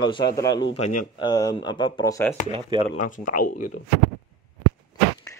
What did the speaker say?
Nggak usah terlalu banyak proses ya, biar langsung tahu gitu.